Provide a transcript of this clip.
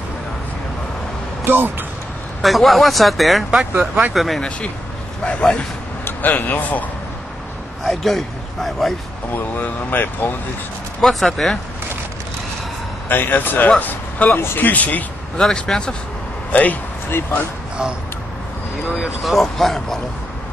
Don't. Like, what's that there? Back to the main issue. It's my wife. I don't give a fuck. I do. It's my wife. Well, my apologies. What's that there? Hey, it's what? Hello. QC. Is that expensive? Hey? £3. Oh. You know your stuff? £4 a bottle.